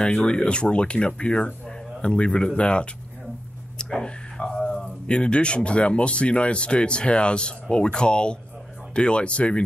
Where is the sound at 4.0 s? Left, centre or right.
Centre.